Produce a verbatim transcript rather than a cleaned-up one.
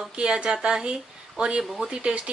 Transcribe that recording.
किया जाता है और ये बहुत ही टेस्टी।